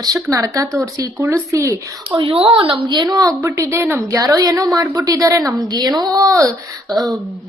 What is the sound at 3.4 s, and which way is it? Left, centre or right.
A woman's voice, right.